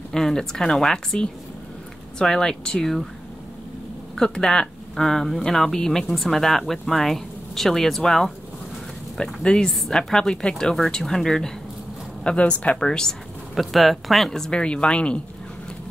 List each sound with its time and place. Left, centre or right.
0.1 s speech: centre
4.1 s speech: centre
12.4 s speech: left
12.8 s speech: centre
13.6 s speech: centre
14.5 s speech: left